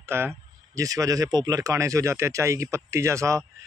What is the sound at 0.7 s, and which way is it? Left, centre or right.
A man's voice, right.